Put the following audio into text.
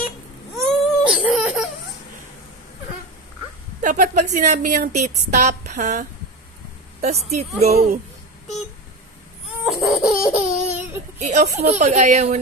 Dapat pag sinabi niyang tit, stop, ha? Tas tit, go. I-off mo pag ayaw mo.